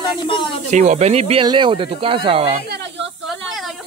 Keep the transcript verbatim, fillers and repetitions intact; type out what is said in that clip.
Sí, vos venís bien lejos de tu casa, va. Pero yo sola.